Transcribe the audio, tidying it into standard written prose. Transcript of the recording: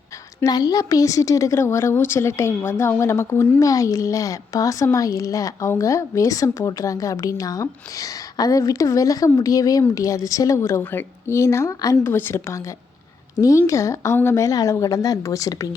நல்லா பேசிகிட்டு இருக்கிற உறவு சில டைம் வந்து அவங்க நமக்கு உண்மையாக இல்லை, பாசமாக இல்லை, அவங்க வேஷம் போடுறாங்க அப்படின்னா அதை விட்டு விலக முடியவே முடியாது சில உறவுகள். ஏன்னா அன்பு வச்சுருப்பாங்க, நீங்கள் அவங்க மேலே அளவு கடந்த அன்பு வச்சுருப்பீங்க.